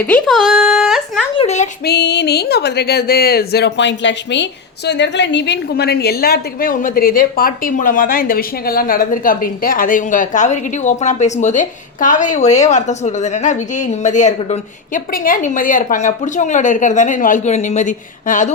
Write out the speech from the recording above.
Viewers, நாங்களுடைய Lakshmi, நீங்கள் வந்துருக்கிறது 0 point Lakshmi. So இந்த இடத்துல நிவின் குமரன் எல்லாத்துக்குமே உண்மை தெரியுது, பாட்டி மூலமாக தான் இந்த விஷயங்கள்லாம் நடந்திருக்கு அப்படின்ட்டு. அதை இவங்க காவேரிக்கிட்டையும் ஓப்பனாக பேசும்போது காவேரி ஒரே வார்த்தை சொல்கிறது என்னென்னா, விஜய் நிம்மதியாக இருக்கட்டும். எப்படிங்க நிம்மதியாக இருப்பாங்க? பிடிச்சவங்களோட இருக்கிறது தானே என் வாழ்க்கையோட நிம்மதி. அதுவும்.